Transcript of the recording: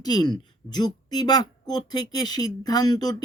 যুক্তিবাক্য থেকে সিদ্ধান্তটি।